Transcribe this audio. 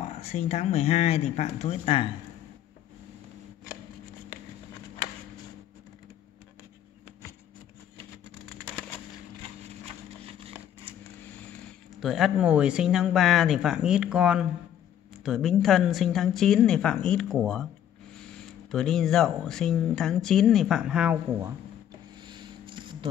Sinh tháng 12 thì phạm thối tài. Tuổi Ất Mùi sinh tháng 3 thì phạm ít con. Tuổi Bính Thân sinh tháng 9 thì phạm ít của. Tuổi Đinh Dậu sinh tháng 9 thì phạm hao của.